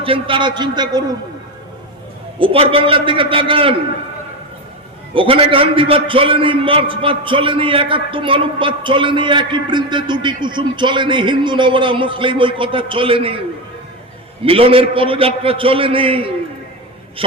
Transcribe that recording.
তারা চিন্তা করুন, ওপার বাংলার দিকে তাকান। ওখানে গান্ধীবাদ চলেনি, মার্ক্সবাদ চলেনি, একাত্ম মানববাদ চলেনি, একই বৃন্তে দুটি কুসুম চলেনি, হিন্দু না ওরা মুসলিম ওই কথা চলেনি, মিলনের পদযাত্রা চলেনি।